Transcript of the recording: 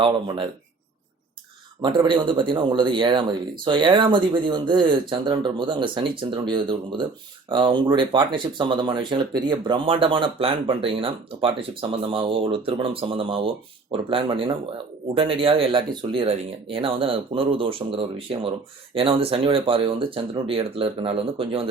Problem பண்ணாது. மற்றபடி வந்து பார்த்திங்கன்னா உங்களது ஏழாம் அதிபதி. ஸோ ஏழாம் அதிபதி வந்து சந்திரன்ற போது அங்கே சனி சந்திரனுடைய இது இருக்கும்போது உங்களுடைய பார்ட்னர்ஷிப் சம்மந்தமான விஷயங்களை பெரிய பிரம்மாண்டமான பிளான் பண்ணுறீங்கன்னா, பார்ட்னர்ஷிப் சம்மந்தமாகவோ ஒரு திருமணம் சம்மந்தமாகவோ ஒரு பிளான் பண்ணீங்கன்னா உடனடியாக எல்லாத்தையும் சொல்லிடாதீங்க. ஏன்னா வந்து அது புணர்வு தோஷங்கிற ஒரு விஷயம் வரும். ஏன்னா வந்து சனியோடைய பார்வை வந்து சந்திரனுடைய இடத்துல இருக்கனால வந்து கொஞ்சம் வந்து.